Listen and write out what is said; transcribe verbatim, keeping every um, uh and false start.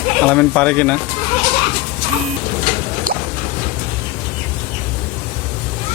আলামিন পারে কিনা।